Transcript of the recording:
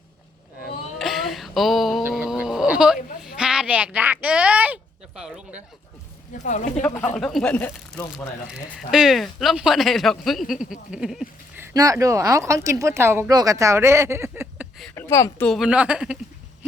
โอ้ยหาแดกดักเอ้ย จะเฝ้าลงเด้อ อย่าเฝ้าลง อย่าเผาลงมาเด้อ ลงบ่ได้หรอกเนี่ย เออลงมาได้ดอกมึงเนาะโดเอาของกินผู้เฒ่าบอกโดกับเฒ่าเด้ มันพร้อมตูมันเนาะ